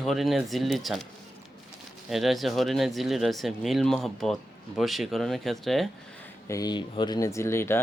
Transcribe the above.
হরিণের জিল্লি চান, এটা হচ্ছে হরিণের জিল্লি রয়েছে মিল মহব্বত বশীকরণের ক্ষেত্রে এই হরিণের জিল্লিটা।